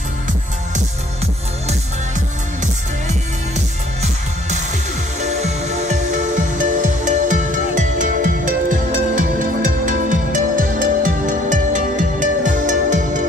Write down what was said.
With my own mistakes.